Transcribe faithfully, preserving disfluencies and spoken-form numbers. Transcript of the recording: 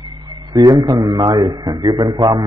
เสียงข้างในคือเป็นความ